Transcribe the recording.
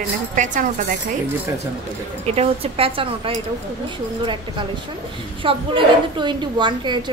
পেঁচানোটা দেখাই। এই যে পেঁচানোটা দেখেন, এটা হচ্ছে পেঁচানোটা, এটাও খুবই সুন্দর একটা কালেকশন। সবগুলো কিন্তু 21 ক্যারেটের।